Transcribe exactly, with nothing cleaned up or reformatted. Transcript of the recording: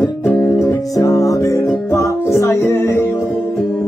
እግዚአብሔር ባሳየዮ።